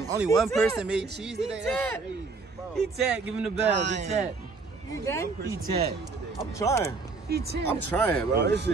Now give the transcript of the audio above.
Only one person made cheese today. That's crazy. He tapped. Give him the bell. He tapped. You done? He tapped. I'm trying. He tapped. I'm trying, bro. This shit.